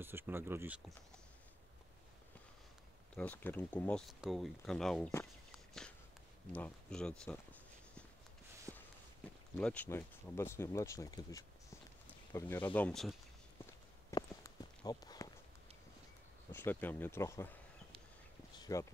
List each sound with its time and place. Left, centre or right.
0.0 s speech: centre
3.2 s speech: centre
8.7 s walk: centre
9.6 s speech: centre
14.1 s walk: centre
16.5 s speech: centre
18.6 s a sound: centre